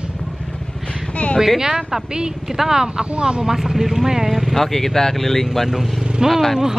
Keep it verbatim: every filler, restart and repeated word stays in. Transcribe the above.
Mukbangnya, tapi kita nggak, aku nggak mau masak di rumah ya ya. Oke, kita keliling Bandung makan.